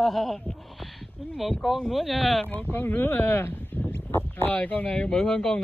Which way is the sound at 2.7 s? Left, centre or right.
Left.